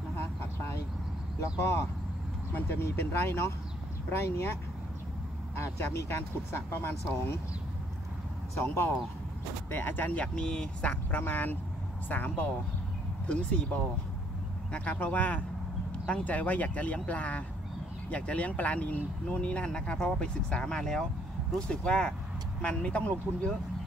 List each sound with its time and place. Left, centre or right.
2.5 s speech: left
5.6 s speech: left
8.5 s speech: left
10.2 s speech: centre